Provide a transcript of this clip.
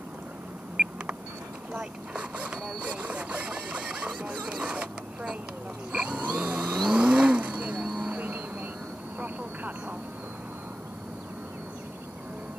Flight path, no data, temperature, no data, frame lost, 0, 0, 3D rate, throttle cut off.